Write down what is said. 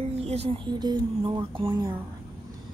Isn't hidden nor going.